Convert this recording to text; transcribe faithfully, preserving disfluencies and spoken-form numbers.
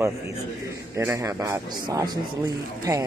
Muffins. Then I have my sausage leaf patty.